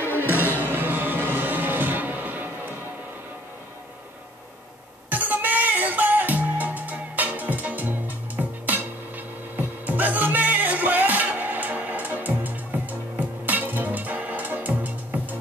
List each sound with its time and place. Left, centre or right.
0.2 s music: right
5.1 s music: right